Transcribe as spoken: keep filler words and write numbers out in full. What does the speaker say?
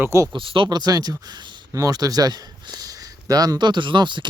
Сороковку сто відсотків можете взяти. Да, ну то ж знов таки.